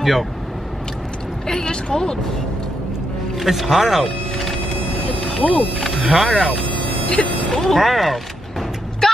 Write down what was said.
Yo. It is cold. It's hot out. It's cold. Hot out. It's cold. Hot out.